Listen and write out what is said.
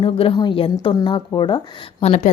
అనుగ్రహం ఎంత ఉన్నా కూడా మన.